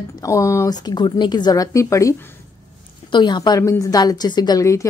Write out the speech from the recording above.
उसकी घोटने की ज़रूरत नहीं पड़ी। तो यहाँ पर मीन्स दाल अच्छे से गल गई थी।